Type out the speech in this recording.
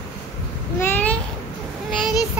मेरी।